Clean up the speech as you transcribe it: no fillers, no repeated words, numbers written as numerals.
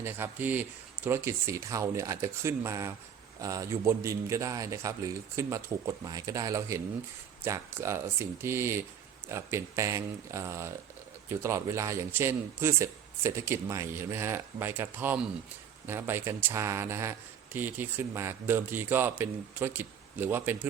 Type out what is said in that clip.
นะครับที่ธุรกิจสีเทาเนี่ยอาจจะขึ้นมา อยู่บนดินก็ได้นะครับหรือขึ้นมาถูกกฎหมายก็ได้เราเห็นจากสิ่งที่เปลี่ยนแปลง อยู่ตลอดเวลาอย่างเช่นพืชเศรษฐกิจใหม่เห็นไหมฮะใบกระท่อมนะใบกัญชานะฮะที่ขึ้นมาเดิมทีก็เป็นธุรกิจหรือว่าเป็นพืช